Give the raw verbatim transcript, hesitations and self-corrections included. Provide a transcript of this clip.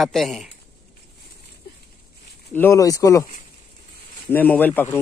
खाते हैं। लो लो इसको लो, मैं मोबाइल पकड़ूंगा।